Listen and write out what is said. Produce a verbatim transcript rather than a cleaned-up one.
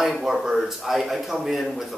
Warbirds, I, I come in with a